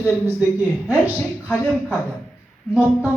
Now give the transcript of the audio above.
Elimizdeki her şey kalem kalem, nokta.